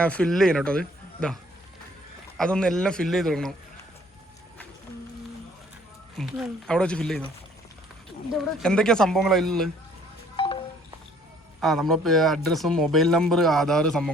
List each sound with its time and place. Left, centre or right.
0.0 s a man's voice: centre
2.4 s a man's voice: centre
6.1 s a man's voice: centre
8.4 s a man's voice: centre
10.3 s wind chime: centre
11.6 s a man's voice: centre